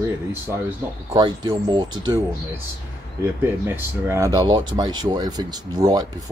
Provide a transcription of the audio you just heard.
Really, so there's not a great deal more to do on this. Be a bit of messing around. I like to make sure everything's right before.